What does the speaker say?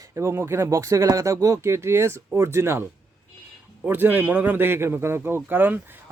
এবং ওখানে বক্সে লেখা থাকবো KTS original, original monogram দেখে কিনবেন, কারণ।